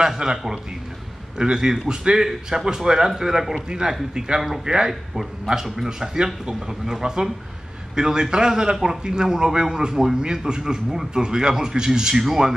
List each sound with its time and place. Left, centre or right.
0.2 s a man's voice: right
1.4 s a man's voice: centre